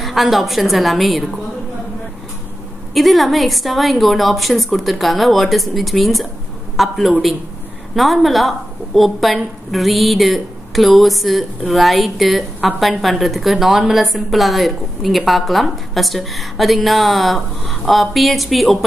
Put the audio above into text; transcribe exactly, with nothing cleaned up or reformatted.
அந்த ஆப்ஷன்ஸ் எல்லாமே இருக்கும். இது இல்லாமல் எக்ஸ்ட்ராவாக இங்கே ஒன்று ஆப்ஷன்ஸ் கொடுத்துருக்காங்க, what is which means uploading. நார்மலாக open, read, close, write, append பண்ணுறதுக்கு நார்மலாக சிம்பிளாக தான் இருக்கும். நீங்கள் பார்க்கலாம். ஃபஸ்ட்டு பார்த்தீங்கன்னா பிஹெச்பி ஓப்பன்.